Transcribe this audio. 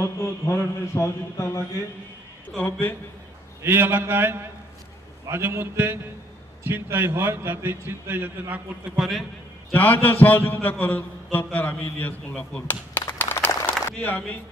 যত ধরনের সহযোগিতা লাগে হবে। এই এলাকায় মাঝে মধ্যে ছিনতাই হয়, যাতে ছিনতাই যাতে না করতে পারে, যা যা সহযোগিতা করার দরকার আমি ইলিয়াস মোল্লা করব। আমি।